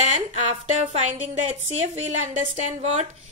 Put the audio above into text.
Then after finding the HCF, we'll understand what?